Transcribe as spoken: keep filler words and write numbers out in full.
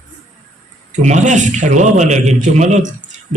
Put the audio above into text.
तुम्हालाच ठरवावं लागेल, तुम्हाला.